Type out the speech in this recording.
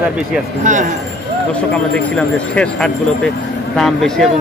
বেশি আছে। দর্শক, আমরা দেখছিলাম যে শেষ হাটগুলোতে দাম বেশি এবং।